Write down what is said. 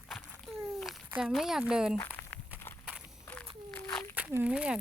จะไม่อยากเดิน ไม่อยาก